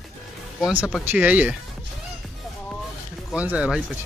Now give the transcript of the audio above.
कौन सा पक्षी है ये? कौन सा है भाई पक्षी?